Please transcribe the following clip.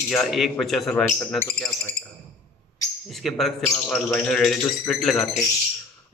या एक बच्चा सर्वाइव करना है तो क्या फ़ायदा। इसके बरक्स जब आप albino ready to split लगाते हैं,